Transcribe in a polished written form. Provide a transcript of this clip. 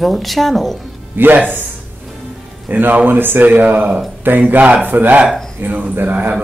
Channel. Yes. You know, I want to say thank God for that, you know, that I have.